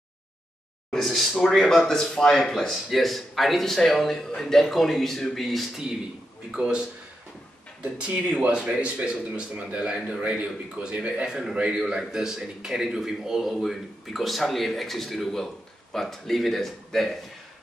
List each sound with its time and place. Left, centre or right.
0.9 s a man's voice: centre
6.5 s a man's voice: centre